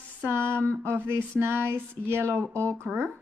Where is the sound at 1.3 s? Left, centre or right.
Right.